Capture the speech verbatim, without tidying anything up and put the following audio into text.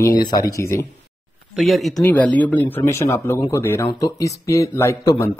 है ये सारी चीजें। तो यार इतनी वैल्यूएबल इन्फॉर्मेशन आप लोगों को दे रहा हूं तो इस पे लाइक तो बनता।